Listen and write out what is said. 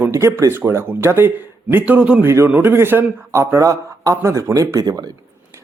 আইকনটিকে প্রেস করে রাখুন, যাতে নিত্য নতুন ভিডিও নোটিফিকেশান আপনারা আপনাদের ফোনে পেতে পারেন।